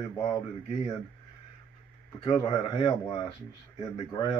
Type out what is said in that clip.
Involved in again because I had a ham license in the ground.